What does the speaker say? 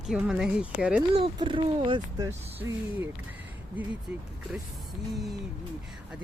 Які у мене гейхери, ну просто шик. Дивіться, які красиві. А